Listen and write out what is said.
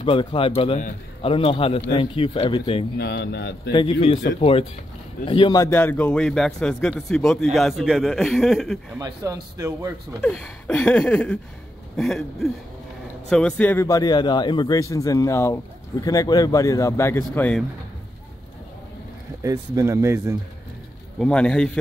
Brother Clyde, brother. Yeah. I don't know how to thank you for everything. No, no. Thank you for your support. You and my dad go way back, so it's good to see both of you guys together. And my son still works with me. So we'll see everybody at immigrations, and we connect with everybody at baggage claim. It's been amazing. Bomani, how you feel?